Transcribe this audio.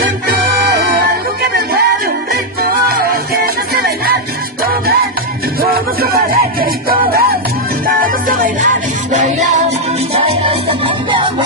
Algo que me mueve, un ritmo que me hace bailar. Todas, todos con pareja y todas, vamos a bailar, bailar, bailar esta cumbia.